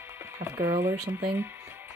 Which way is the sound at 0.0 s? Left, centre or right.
Right.